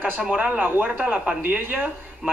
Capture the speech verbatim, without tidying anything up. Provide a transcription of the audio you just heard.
Casa Moral, La Huerta, La Pandiella.